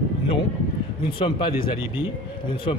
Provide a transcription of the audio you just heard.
Non, nous ne sommes pas des alibis, nous ne sommes